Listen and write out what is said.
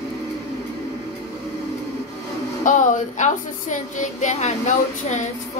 Oh, also Centric that had no chance.